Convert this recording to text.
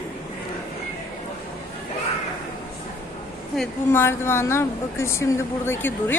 Evet, bu merdivenler bakın şimdi buradaki duruyor.